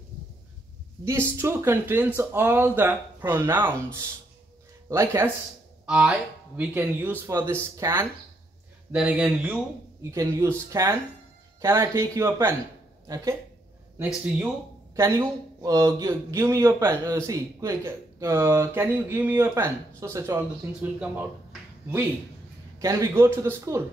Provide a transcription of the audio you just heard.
These two contains all the pronouns. Like as I, we can use for this can. Then again you can use can. Can I take your pen? Okay. Next you, can you give me your pen? See, quick, can you give me your pen? So such all the things will come out. We, can we go to the school?